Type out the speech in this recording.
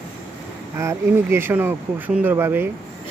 আর ইমিগ্রেশনও খুব সুন্দরভাবে।